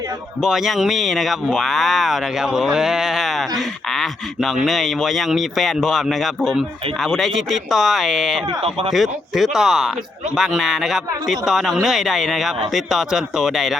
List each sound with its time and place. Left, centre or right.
0.4 s speech: centre